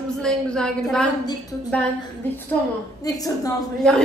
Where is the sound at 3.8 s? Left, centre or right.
Centre.